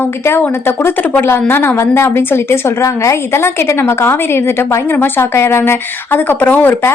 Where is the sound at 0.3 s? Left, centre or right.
Left.